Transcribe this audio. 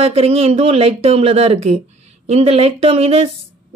பார்க்குறீங்க, இதுவும் லைக் டேர்மில் தான் இருக்குது. இந்த லைக் டேர்ம் இதை.